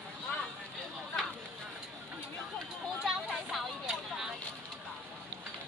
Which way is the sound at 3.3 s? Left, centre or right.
Centre.